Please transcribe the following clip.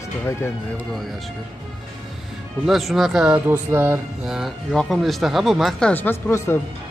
Ishtaha ekanda, Xudoga shukur. Xullas, shunaqa, do'stlar, yoqimli ishtaha. Bu maqtanish emas, просто.